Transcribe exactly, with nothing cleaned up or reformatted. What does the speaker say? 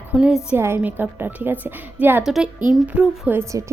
এখনের যে আই মেকআপটা, ঠিক আছে, যে এতটা ইমপ্রুভ হয়েছে।